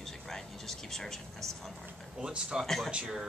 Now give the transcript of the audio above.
Music, right? You just keep searching. That's the fun part of it. Well, let's talk about your